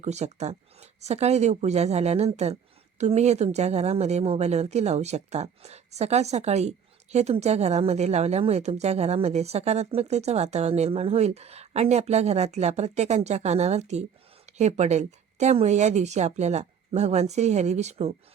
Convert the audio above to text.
ऐकू शकता. सकाळी देवपूजा झाल्यानंतर तुम्ही हे तुमच्या घरामध्ये मोबाईलवरती लावू शकता. सकाळ सकाळी हे तुमच्या घरामध्ये लावल्यामुळे तुमच्या घरामध्ये सकारात्मकतेचं वातावरण निर्माण होईल आणि आपल्या घरातल्या प्रत्येकांच्या कानावरती हे पडेल. त्यामुळे या दिवशी आपल्याला भगवान श्रीहरी विष्णू.